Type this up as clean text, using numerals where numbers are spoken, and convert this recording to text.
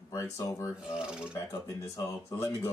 Break's over. We're back up in this hole. So let me go.